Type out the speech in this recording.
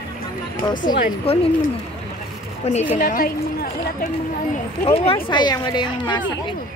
O, sige, kunin mo na. Kunitin mo. Wala tayong mga ano. Oo, sayang wala yung masak eh.